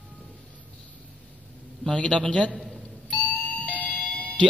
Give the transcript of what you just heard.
Mari kita pencet. Di